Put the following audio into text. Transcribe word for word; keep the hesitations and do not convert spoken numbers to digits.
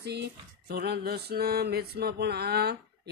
ધોરણ દસના મેથ્સમાં પણ આ.